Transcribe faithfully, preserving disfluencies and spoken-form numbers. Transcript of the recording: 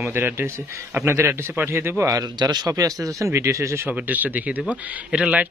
আমাদের অ্যাড্রেসে আপনাদের অ্যাড্রেসে পাঠিয়ে দেবো। আর যারা শপে আসতে চাচ্ছেন, ভিডিও শেষে শপ অ্যাড্রেসটা দেখিয়ে দেবো। এটা লাইট।